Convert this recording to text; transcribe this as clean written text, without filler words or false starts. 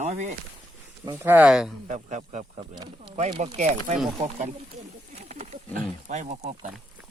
เอาไหมพี่ มันค่า ครับครับครับครับเดี๋ยวไฟบ่แกล้งไฟบ่คบกัน ไฟบ่คบกัน